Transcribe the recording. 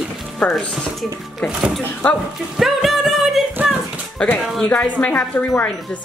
First. Two. Okay. Oh. No, no, no, it didn't close. Okay, you guys may have to rewind it just